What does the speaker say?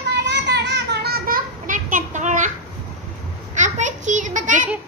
आपको एक चीज बताएं।